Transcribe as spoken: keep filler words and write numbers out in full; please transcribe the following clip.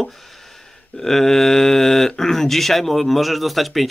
Yy, dzisiaj mo- możesz dostać pięć.